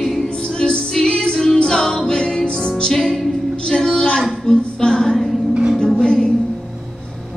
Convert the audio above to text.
The seasons always change and life will find a way.